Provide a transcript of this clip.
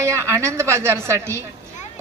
या आनंद बाजारसाठी.